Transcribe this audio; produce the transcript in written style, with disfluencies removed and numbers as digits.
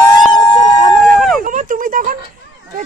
আমরা যখন এগোবো তুমি তখন।